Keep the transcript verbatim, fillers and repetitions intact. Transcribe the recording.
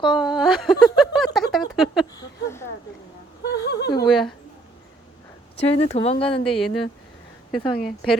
따글따글. 이거 뭐야? 저 애는 도망가는데 얘는 세상에 배를.